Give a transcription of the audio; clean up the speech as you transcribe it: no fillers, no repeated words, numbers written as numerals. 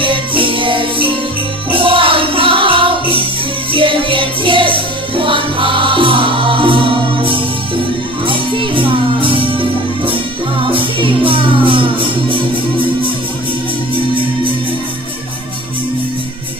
皆是团桃，1000年皆是团桃。好地方，好地方。